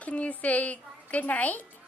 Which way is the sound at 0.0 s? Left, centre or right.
Left.